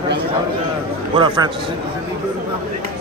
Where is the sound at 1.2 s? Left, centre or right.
Centre.